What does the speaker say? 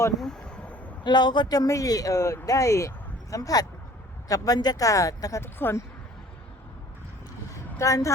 น เราก็จะไม่ได้สัมผัส กับบรรยากาศนะคะทุกคน การท